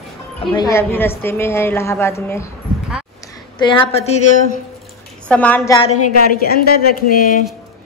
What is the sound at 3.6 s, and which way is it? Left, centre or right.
Speech, left.